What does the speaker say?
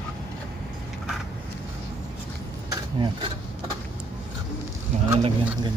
Ayan. Malalagyan ng ganyan.